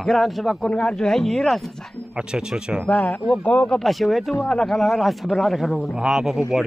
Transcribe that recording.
ग्राम सभा कुनघाट जो है ये रास्ता था। अच्छा। वो गांव का बसे हुए तो अलग अलग रास्ता बना रखा लोगों ने। हाँ, पप्पू।